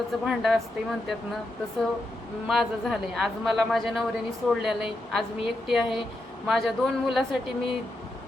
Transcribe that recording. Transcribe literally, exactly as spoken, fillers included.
भांडं असते म्हणतात ना, तसं माझं झालंय. आज मला माझ्या नवऱ्याने सोडलेलं आहे. आज मी एकटी आहे. माझ्या दोन मुलासाठी मी.